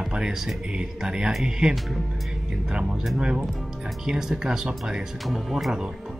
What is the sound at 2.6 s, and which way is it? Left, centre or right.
Speech, centre.